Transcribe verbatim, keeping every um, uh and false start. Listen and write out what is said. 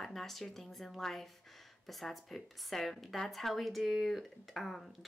Nicer things in life besides poop. So that's how we do um,